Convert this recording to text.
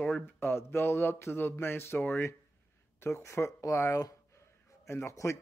Story build up to the main story took for a while, and the quick.